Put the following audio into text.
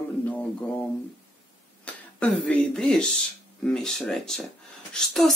Nogom. Vidiš, miš reče, što